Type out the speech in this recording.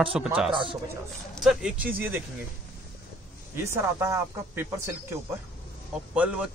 850। 850। Sir एक चीज ये देखेंगे, ये सर आता है आपका पेपर सिल्क के ऊपर और पर्ल वर्क।